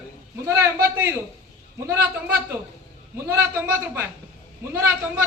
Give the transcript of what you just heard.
385, 390, 390 ರೂಪಾಯಿ, 390.